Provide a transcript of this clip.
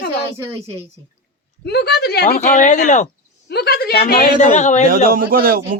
হইছে, হইছে, হইছে। মুখো তুলিয়া দিতে। খাওয়াই দিলাও। মুখো তুলিয়া দে। খাওয়াই দিলাও। মুখো দেও।